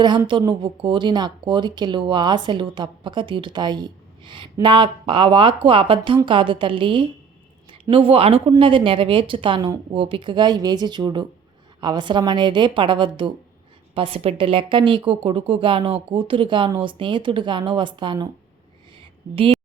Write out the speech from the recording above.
అనుగ్రహంతో నువ్వు కోరిన కోరికలు, ఆశలు తప్పక తీరుతాయి. నా వాక్కు అబద్ధం కాదు తల్లి. నువ్వు అనుకున్నది నెరవేర్చుతాను. ఓపికగా వేచి చూడు. అవసరమనేదే పడవద్దు. పసిబిడ్డ లెక్క నీకు కొడుకుగానో, కూతురుగానో, స్నేహితుడుగానో వస్తాను.